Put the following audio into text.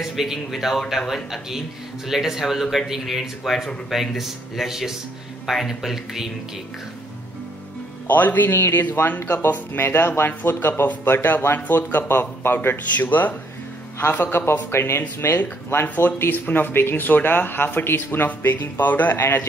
Baking without oven again. So let us have a look at the ingredients required for preparing this luscious pineapple cream cake. All we need is 1 cup of maida, 1/4 cup of butter, 1/4 cup of powdered sugar, half a cup of condensed milk, 1/4 teaspoon of baking soda, half a teaspoon of baking powder and a